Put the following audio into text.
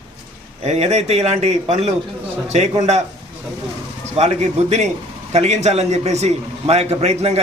ఏదైతే ఇలాంటి పనులు చేయకుండా వాళ్ళకి బుద్ధిని కలిగించాలని చెప్పేసి మా యొక్క ప్రయత్నంగా.